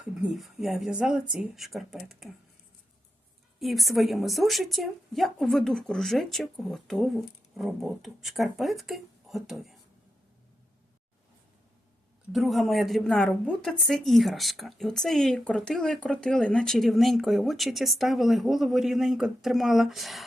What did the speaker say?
Днів я в'язала ці шкарпетки. І в своєму зошиті я обведу в кружечок готову роботу. Шкарпетки готові. Друга моя дрібна робота — це іграшка. І оце я її крутила і крутила, наче рівненько і очі ті ставила, і голову рівненько тримала.